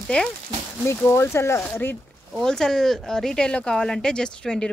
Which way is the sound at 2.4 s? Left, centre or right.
Centre.